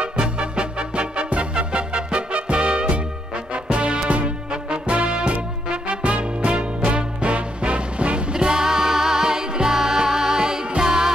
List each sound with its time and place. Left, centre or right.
0.0 s music: right
8.3 s music: right